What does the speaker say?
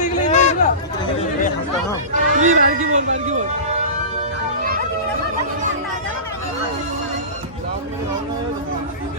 बारकी बोल, बारकी बोल.